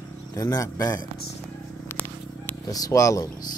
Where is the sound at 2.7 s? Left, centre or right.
Left.